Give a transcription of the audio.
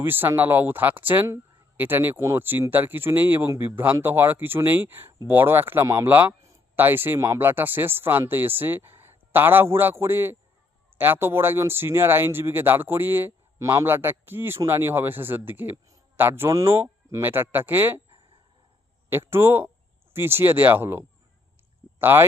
সুবীর সান্যালবাবু থাকছেন, এটা নিয়ে কোনো চিন্তার কিছু নেই এবং বিভ্রান্ত হওয়ার কিছু নেই। বড় একটা মামলা, তাই সেই মামলাটা শেষ প্রান্তে এসে তাড়াহুড়া করে এত বড় একজন সিনিয়র আইনজীবীকে দাঁড় করিয়ে মামলাটা কি শুনানি হবে শেষের দিকে, তার জন্য ম্যাটারটাকে একটু পিছিয়ে দেয়া হলো। তাই।